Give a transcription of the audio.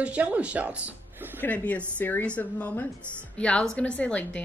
Those Jello shots. Can it be a series of moments? Yeah, I was gonna say like